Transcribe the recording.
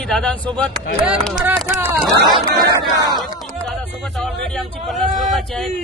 दादांसोबत, एक team दादासोबत already आमची 50 लोकांची आहे.